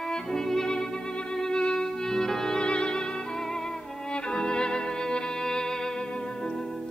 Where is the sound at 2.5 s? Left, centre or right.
Left.